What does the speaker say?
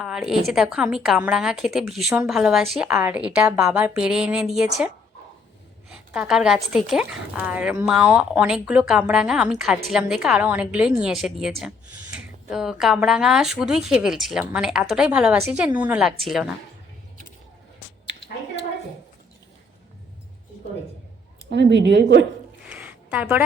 আর এই যে দেখো, আমি কামরাঙা খেতে ভীষণ ভালোবাসি, আর এটা বাবা পেড়ে এনে দিয়েছে কাকার গাছ থেকে। আর মাও অনেকগুলো কামরাঙা আমি খাচ্ছিলাম দেখে আরও অনেকগুলোই নিয়ে এসে দিয়েছে। তো কামরাঙা শুধুই খেয়ে ফেলছিলাম, মানে এতটাই ভালোবাসি যে নুনও লাগছিল না। আমি ভিডিওই করি। তারপরে।